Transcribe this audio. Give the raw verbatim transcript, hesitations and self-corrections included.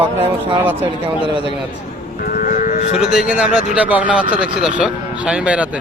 বকনা এবং ষাঁড় বাচ্চা এগুলি কেমন দরে বেচা কেনা হচ্ছে। শুরুতেই কিন্তু আমরা দুইটা বকনা বাচ্চা দেখছি দর্শক, শামীম ভাই রাতে।